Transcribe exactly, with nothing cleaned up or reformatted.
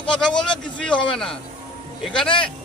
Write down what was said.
কথা বলবে কিছুই হবে না এখানে।